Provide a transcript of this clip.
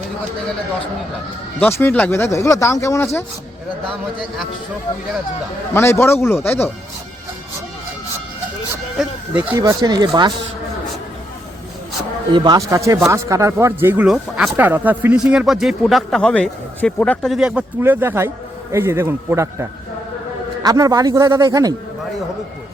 তৈরি করতে গেলে 10 মিনিট লাগবে। 10 মিনিট লাগবে, তাই তো? এগুলোর দাম কেমন আছে? এটার দাম হচ্ছে 120 টাকা জোড়া। মানে এই বড়গুলো, তাই তো? দেখতেই পাচ্ছেন এই যে বাঁশ, এই যে বাঁশ কাছে, বাঁশ কাটার পর যেগুলো আফটার অর্থাৎ ফিনিশিংয়ের পর যেই প্রোডাক্টটা হবে, সেই প্রোডাক্টটা যদি একবার তুলে দেখাই, এই যে দেখুন প্রোডাক্টটা। আপনার বাড়ি কোথায় দাদা? এখানেই? বাড়ি হবিবপুর।